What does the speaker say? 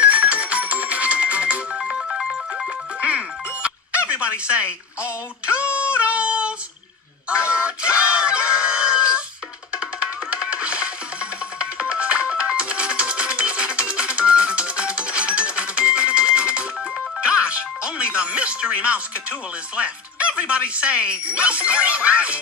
Everybody say, oh, Toodles! Oh, Toodles! Gosh, only the Mystery Mouseketool is left. Everybody say, Mystery Mouse.